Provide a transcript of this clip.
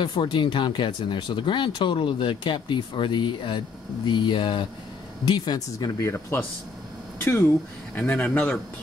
14 Tomcats in there. So the grand total of the cap def or the defense is going to be at a +2, and then another